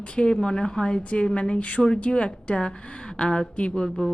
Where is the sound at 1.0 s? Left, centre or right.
Left.